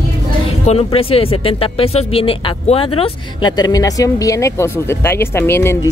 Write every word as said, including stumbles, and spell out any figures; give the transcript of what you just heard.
Con un precio de setenta pesos, viene a cuadros. La terminación viene con sus detalles también en